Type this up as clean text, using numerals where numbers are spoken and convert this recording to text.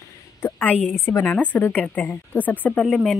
तो आइए इसे बनाना शुरू करते हैं। तो सबसे पहले मैंने